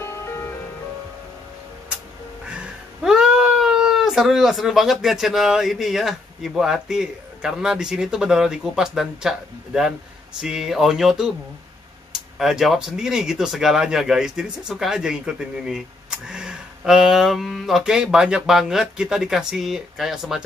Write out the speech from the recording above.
Wah, seru seru banget dia channel ini ya, Ibu Ati, karena di sini tuh benar-benar dikupas dan si Onyo tuh jawab sendiri gitu segalanya, guys. Jadi saya suka aja ngikutin ini. Oke, banyak banget kita dikasih kayak semacam.